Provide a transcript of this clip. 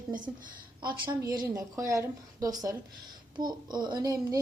Etmesin. Akşam yerine koyarım dostlarım. Bu önemli.